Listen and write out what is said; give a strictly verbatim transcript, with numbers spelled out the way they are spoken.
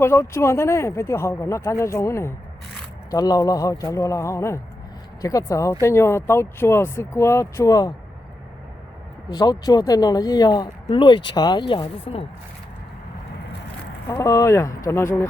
Có rau chua thế này, phải tiêu hậu của nó cá nhân giống này, cho lâu là hậu, cho lúa là hậu này, chỉ có giờ hậu tên nhau tao chua, sư qua chua, rau chua tên nó là gì à, lùi茶一样的是呢。哎呀，cho nó dùng.